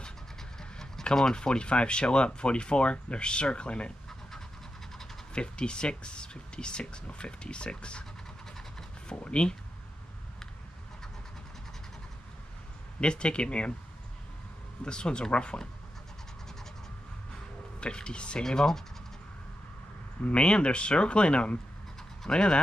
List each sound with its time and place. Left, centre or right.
0.6 s speech: left
5.3 s speech: left
9.1 s speech: left
13.0 s speech: left
14.9 s speech: left
17.7 s speech: left
18.4 s speech: left
20.2 s speech: left